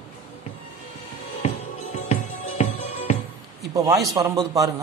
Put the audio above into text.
இப்போ வாய்ஸ் வரும்போது பாருங்கள்.